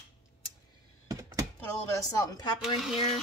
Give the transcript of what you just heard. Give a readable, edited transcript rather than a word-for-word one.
Put a little bit of salt and pepper in here.